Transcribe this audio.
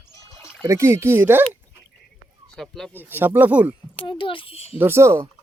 এটা কি কি এটা? শাপলা ফুল। শাপলা ফুল ধরছো?